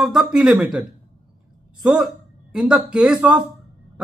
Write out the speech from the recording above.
Of the Pielou method. So in the case of